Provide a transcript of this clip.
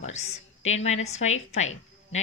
10 minus 5, 5.